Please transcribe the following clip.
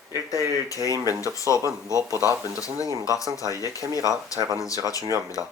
1대1 개인 면접 수업은 무엇보다 면접 선생님과 학생 사이의 케미가 잘 맞는지가 중요합니다.